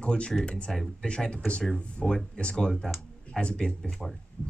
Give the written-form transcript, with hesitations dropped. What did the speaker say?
Culture inside. They're trying to preserve what Escolta has been before.